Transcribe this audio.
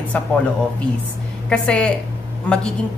Sa POLO office. Kasi magiging